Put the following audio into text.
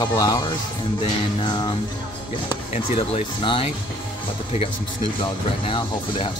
Couple hours, and then yeah, NCAA's tonight. About to pick up some Snoop Dogs right now. Hopefully they have.